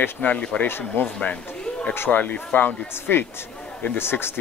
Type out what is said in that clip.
National Liberation Movement actually found its feet in the 60s.